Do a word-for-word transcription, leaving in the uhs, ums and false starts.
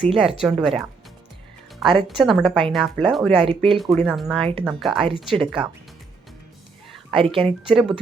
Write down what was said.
അരച്ചുകൊണ്ട് വരാം. അരച്ച നമ്മുടെ പൈനാപ്പിൾ ഒരു അരിപ്പയിൽ കൂടി നന്നായിട്ട് നമുക്ക് അരിച്ചെടുക്കാം. അരിക്കാൻ ഇച്ചിരി ബുദ്ധി.